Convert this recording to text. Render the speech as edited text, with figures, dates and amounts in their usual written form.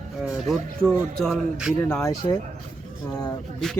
রৌদ্র উজ্জ্বল দিনে না এসে বিকেল।